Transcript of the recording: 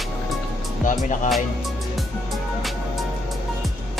Ang dami nakain.